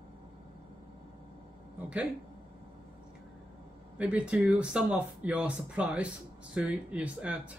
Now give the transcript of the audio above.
Okay. Maybe to some of your surprise, she is at